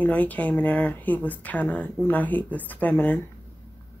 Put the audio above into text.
He came in there, he was kind of, he was feminine.